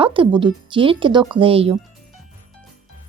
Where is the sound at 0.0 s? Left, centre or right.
Centre.